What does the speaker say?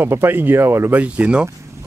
Papa Ige awa alobaki ke non.